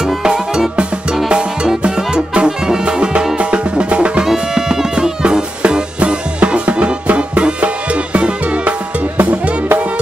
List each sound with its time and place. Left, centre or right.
0.0 s music: centre
4.2 s music: centre